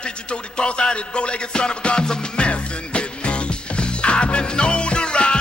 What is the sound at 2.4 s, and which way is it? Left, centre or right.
Music, left.